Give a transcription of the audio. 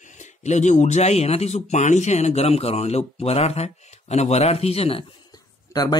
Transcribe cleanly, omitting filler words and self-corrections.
એટલે જે ઉર્જા આવી એનાથી શું, પાણી છે એને ગરમ કરવાનું, એટલે વરાળ થાય અને વરાળથી છે ને ટર્બાઇન.